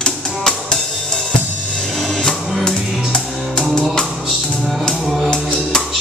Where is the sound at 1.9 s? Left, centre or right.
Centre.